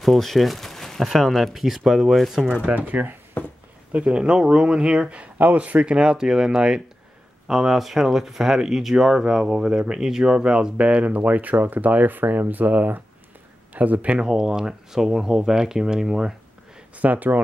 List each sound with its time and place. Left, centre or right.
0.0 s speech: centre
2.7 s speech: right
3.4 s a sound: left
3.9 s speech: right
5.4 s speech: right
5.9 s speech: centre; by 14.1 s right
14.1 s speech: centre
16.9 s speech: right